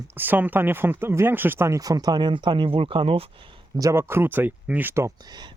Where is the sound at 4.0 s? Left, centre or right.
Right.